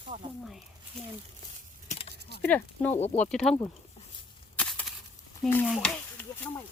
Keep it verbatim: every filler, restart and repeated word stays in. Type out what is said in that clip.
หน่อไม้แม่น พี่เด้อโนอวบๆอยู่ทั้งพุ่น นี่ไง เหยียบน้ำใหม่